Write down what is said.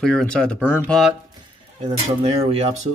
Clear inside the burn pot, and then from there we absolutely